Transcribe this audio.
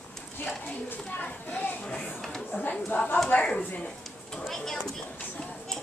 Okay, I thought Larry was in it. Hey, Elfie.